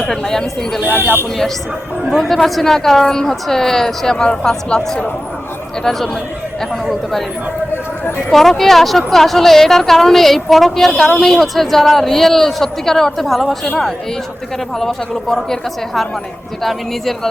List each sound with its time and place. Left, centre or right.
0.0 s speech: centre
2.0 s a woman's voice: centre
8.3 s a woman's voice: centre
14.8 s speech: centre